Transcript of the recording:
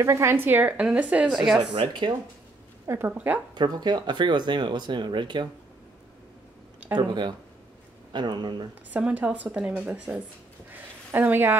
Different kinds here. And then this is, I guess, This is like red kale? Or purple kale? Purple kale? I forget what's the name of it. What's the name of it? Red kale? Purple kale. I don't remember. Someone tell us what the name of this is. And then we got